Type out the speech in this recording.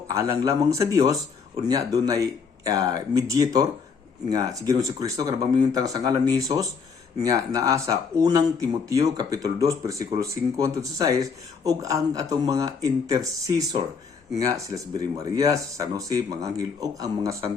Alang lamang sa Dios. Unya dunay mediator nga si Ginoong Kristo, kanang mingintang sa ngalan ni Hesus nga naa sa Unang Timoteo kapitulo 2 bersikulo 5 hangtod sa 6, ug ang atong mga intercessor nga sila si Birhen Maria, si San Jose, mga anghel ug ang mga santo.